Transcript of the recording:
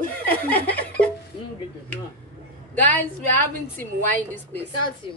Guys, we're having team Y in this place.